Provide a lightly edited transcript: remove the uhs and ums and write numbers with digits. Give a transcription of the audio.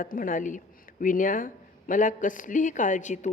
म्हणाली, "विन्या, मला कसलीही काळजी तू.